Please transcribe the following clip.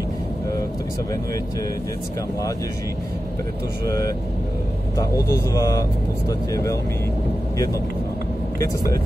ktorí sa venujete deckám, mládeži, pretože tá odozva v podstate je veľmi jednoduchá. Keď sa stretnete